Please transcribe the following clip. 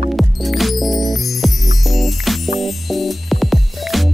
(no speech)